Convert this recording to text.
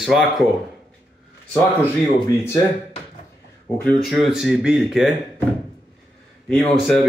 Svako živo biće, uključujući i biljke, ima u sebi